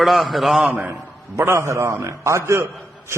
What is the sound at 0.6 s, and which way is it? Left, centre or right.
Speech, centre.